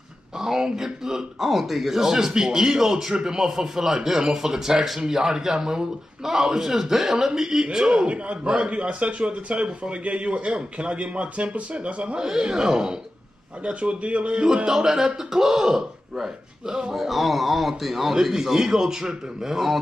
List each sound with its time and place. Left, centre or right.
0.4 s speech: centre
7.7 s a man's voice: right
12.3 s speech: centre
13.7 s speech: right
14.7 s speech: centre